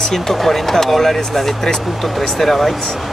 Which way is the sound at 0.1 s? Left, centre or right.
Centre.